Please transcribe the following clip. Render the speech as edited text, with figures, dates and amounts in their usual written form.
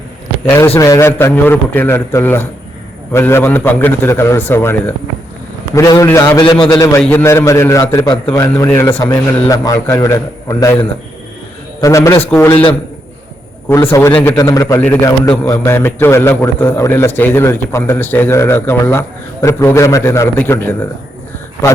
ഏകദേശം 7500 കുട്ടികളുടെ അടുത്തുള്ള അവരെല്ലാം വന്ന് പങ്കെടുത്തൊരു കലോത്സവമാണിത്. ഇവിടെ അതുകൊണ്ട് രാവിലെ മുതൽ വൈകുന്നേരം വരെയുള്ള രാത്രി 10-11 മണിവരെയുള്ള സമയങ്ങളെല്ലാം ആൾക്കാരിവിടെ ഉണ്ടായിരുന്നു. അപ്പം നമ്മുടെ സ്കൂളിലും കൂടുതൽ സൗകര്യം കിട്ടാൻ നമ്മുടെ പള്ളിയുടെ ഗ്രൗണ്ടും മിറ്റവും എല്ലാം കൊടുത്ത് അവിടെയുള്ള സ്റ്റേജിലൊരുക്കി 12 സ്റ്റേജുകളടക്കമുള്ള ഒരു പ്രോഗ്രാമായിട്ട് നടത്തിക്കൊണ്ടിരുന്നത്. അപ്പം.